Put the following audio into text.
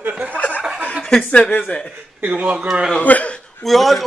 Except his ass. He can walk around. We always.